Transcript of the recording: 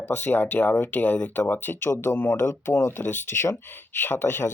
Apache RTR আরও একটি গাড়ি দেখতে পাচ্ছি, 14 মডেল, 15 রেজিস্ট্রেশন, 27,000।